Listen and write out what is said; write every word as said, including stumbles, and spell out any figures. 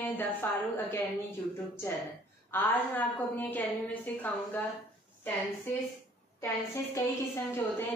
The Farooq Academy YouTube channel. आज मैं आपको अपनी एकेडमी में सिखाऊंगा टेंसेस। टेंसेस कई किस्म के होते हैं।